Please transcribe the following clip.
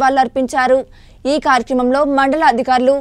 నివాళులర్పించారు. ఈ కార్యక్రమంలో మండల అధికారులు.